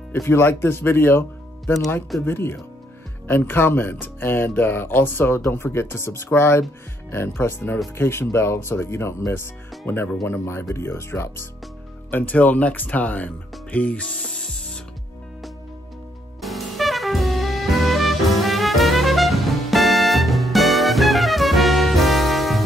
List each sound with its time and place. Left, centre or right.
0.1 s speech: left
12.1 s speech: left
14.2 s spray: centre
16.3 s music: centre